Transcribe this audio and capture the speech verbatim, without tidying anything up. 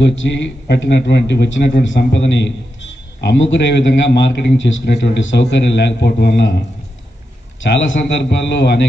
వచ్చి పట్టినటువంటి వచ్చినటువంటి సంపదని అమ్ముకునే విధంగా మార్కెటింగ్ చేసుకునేటువంటి సౌకర్యం లేకపోవటం వలన చాలా సందర్భాల్లో అనేక.